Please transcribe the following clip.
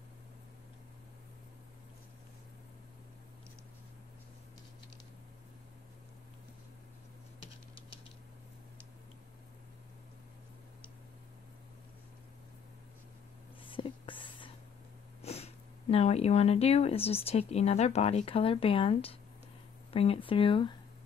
Six. Now what you want to do is just take another body color band, bring it through.